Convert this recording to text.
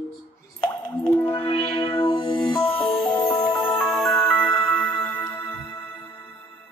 (no speech)